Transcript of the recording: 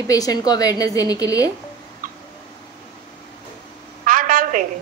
Patient को awareness देने के लिए। हाँ, डाल देंगे।